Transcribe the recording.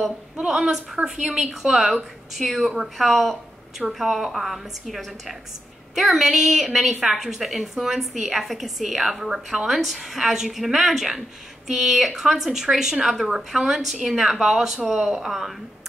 Little almost perfumey cloak to repel mosquitoes and ticks. There are many, many factors that influence the efficacy of a repellent, as you can imagine. The concentration of the repellent in that volatile